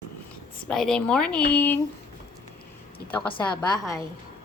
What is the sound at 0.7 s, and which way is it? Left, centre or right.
A woman's voice, centre.